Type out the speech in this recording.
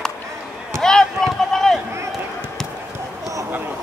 Pulang.